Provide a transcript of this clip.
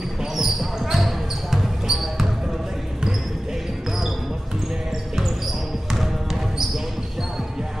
All about on the south side of FLA. Every day devour, musty ass on me smelling like a golden shower. Yeah.